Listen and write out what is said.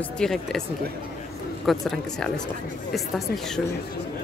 Direkt essen gehen. Gott sei Dank ist ja alles offen. Ist das nicht schön?